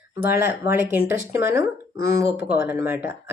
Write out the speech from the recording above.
వాళ్ళకి ఇంట్రెస్ట్ని మనం ఒప్పుకోవాలన్నమాట.